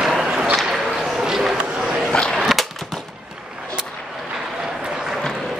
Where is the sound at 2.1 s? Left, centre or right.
Centre.